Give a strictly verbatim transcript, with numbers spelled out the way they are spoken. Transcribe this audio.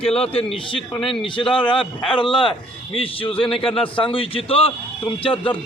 केलं ते निश्चितपणे निषेधार्ह, भ्याड हल्ला आहे. मी शिवसैनिकांना सांगू इच्छितो, तुमच्यात जर.